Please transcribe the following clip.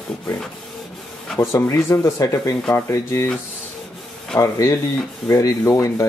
To print. For some reason the SETAprint cartridges are really very low in the